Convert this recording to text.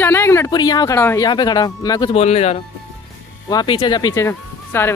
जाना एक मिनट पूरी, यहाँ खड़ा, यहाँ पे खड़ा, मैं कुछ बोलने जा रहा हूँ। वहाँ पीछे जा, पीछे जा सारे।